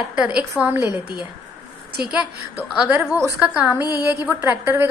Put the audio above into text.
Tractor एक firm ले लेती है, ठीक है, तो अगर वो उसका काम ही यही है कि वो ट्रैक्टर।